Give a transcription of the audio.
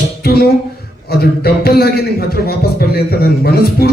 ಅಷ್ಟು ಅದು ಡಬಲ್ ಆಗಿ ನಿಮ್ಮ ಹತ್ರ ವಾಪಸ್ ಬರಲಿ ಅಂತ ನಾನು ಮನಸ್ಫೂರ್ತಿ.